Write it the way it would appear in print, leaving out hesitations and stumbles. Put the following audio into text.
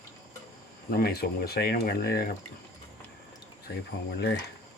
หน่อไม้ส้มก็ใส่น้ำกันเลยนะครับ ใส่พร้อมกันเลย